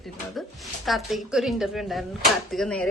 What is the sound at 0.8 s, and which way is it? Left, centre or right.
A woman's voice, centre.